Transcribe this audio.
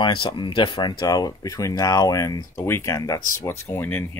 Find something different between now and the weekend. That's what's going in here.